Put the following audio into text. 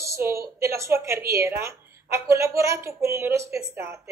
Della sua carriera ha collaborato con numerose testate.